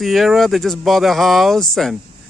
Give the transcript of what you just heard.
Sierra, they just bought a house and